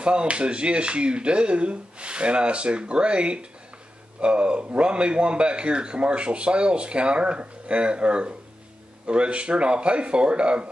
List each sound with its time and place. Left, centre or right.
0.0 s a man's voice: right